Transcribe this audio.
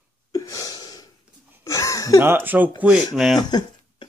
Not so quick now.